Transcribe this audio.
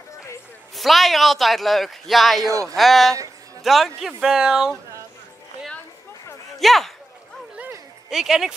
Flyer altijd leuk. Ja joh, hè. Dankjewel. Ben je aan het vloggen? Ja. Oh, leuk. Ik.